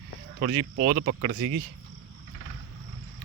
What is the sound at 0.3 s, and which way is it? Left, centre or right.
Speech, right.